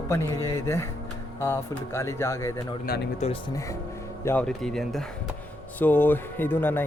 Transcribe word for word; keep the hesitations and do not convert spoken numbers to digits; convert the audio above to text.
Open area ಇದೆ, full ಖಾಲಿ ಜಾಗ ಇದೆ ನೋಡಿ. ನಾನು ನಿಮಗೆ ತೋರಿಸ್ತೀನಿ ಯಾವ ರೀತಿ ಇದೆ ಅಂತ. ಸೊ ಇದು ನನ್ನ.